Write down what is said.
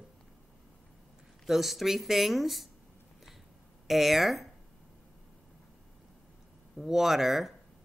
Those three things: air, water,